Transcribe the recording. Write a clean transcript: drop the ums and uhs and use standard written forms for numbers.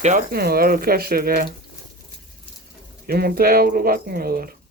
Yapmıyorlar arkadaşlar ya. Yumurta yavru bakmıyorlar.